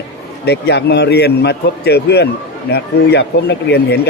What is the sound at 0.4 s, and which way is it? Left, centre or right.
A man's voice, left.